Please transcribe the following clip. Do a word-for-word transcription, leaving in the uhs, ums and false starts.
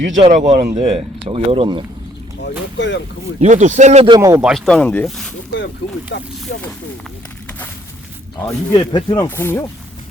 유자라고 하는데 저기 열었네. 아, 요가양 그물. 이것도 샐러드에 먹으면 맛있다는데. 요가양 그물 딱 씌워봤어. 아, 이게 베트남 콩이요?